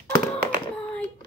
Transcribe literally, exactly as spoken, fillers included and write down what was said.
Oh my.